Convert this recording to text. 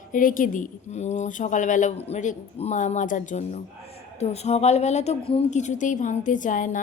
রেখে দিই সকালবেলা মাজার জন্য। তো সকালবেলা তো ঘুম কিছুতেই ভাঙতে চায় না।